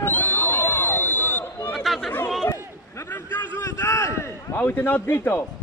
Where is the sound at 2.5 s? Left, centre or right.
Left.